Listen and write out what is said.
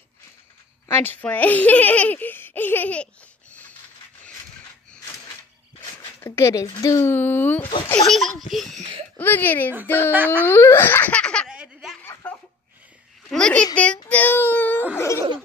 I'm just playing. Look at this dude. Look at this dude. Look at this dude.